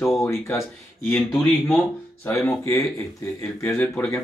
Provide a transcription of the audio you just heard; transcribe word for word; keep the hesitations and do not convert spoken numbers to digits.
Históricas, y en turismo sabemos que este, el Piaget, por ejemplo,